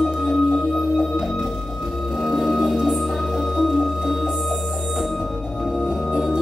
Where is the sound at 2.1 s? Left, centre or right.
Centre.